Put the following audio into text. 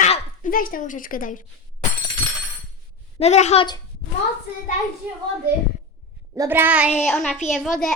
Weź tę łyżeczkę, daj. Dobra, chodź. Mocy, dajcie wody. Dobra, ona pije wodę.